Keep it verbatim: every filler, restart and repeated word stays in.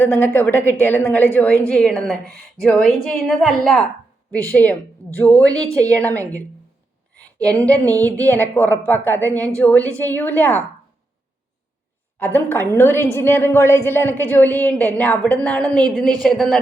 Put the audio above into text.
നിങ്ങൾക്ക് എവിടെ കിട്ടിയാലും നിങ്ങൾ ജോയിൻ ചെയ്യണമെന്ന്. ജോയിൻ ചെയ്യുന്നതല്ല വിഷയം, ജോലി ചെയ്യണമെങ്കിൽ എന്റെ നീതി എനിക്ക് ഉറപ്പാക്കാതെ ഞാൻ ജോലി ചെയ്യൂല. അതും കണ്ണൂർ എഞ്ചിനീയറിംഗ് കോളേജിൽ എനിക്ക് ജോലി ചെയ്യണ്ടേ. എന്നെ അവിടെ നിന്നാണ് നീതി നിഷേധം.